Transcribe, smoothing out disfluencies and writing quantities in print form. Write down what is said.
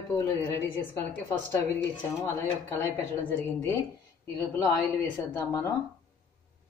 పువ్వులు రెడీ చేసుకోవడానికి first stove వెలిగించాము. అలాగే ఒక కళాయి పెట్టడం జరిగింది. ఈ లోపల ఆయిల్ వేసేద్దాం మనం.